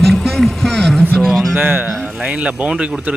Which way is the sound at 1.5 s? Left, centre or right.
Right.